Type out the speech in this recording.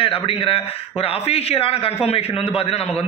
அப்படிங்கிற ஒரு அஃபீஷியலான கன்ஃபர்மேஷன் வந்து பார்த்தீங்கன்னா நமக்கு வந்து.